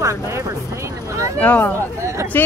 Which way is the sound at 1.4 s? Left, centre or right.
Left.